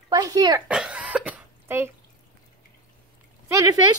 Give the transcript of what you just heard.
But here, they the fish.